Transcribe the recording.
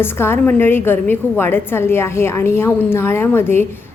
नमस्कार मंडळी, गरमी खूप वाढत चालली आहे आणि ह्या उन्हाळ्यामध्ये.